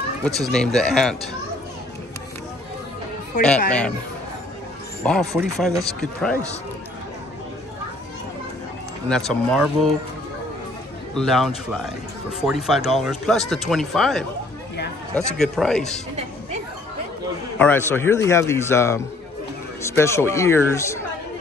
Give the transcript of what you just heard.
What's his name? The Ant. 45. Ant-Man. Wow, 45, that's a good price. And that's a Marvel Loungefly for $45 plus the 25. Yeah. That's a good price. All right, so here they have these special ears.